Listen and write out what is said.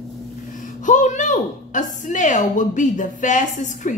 Who knew a snail would be the fastest creature?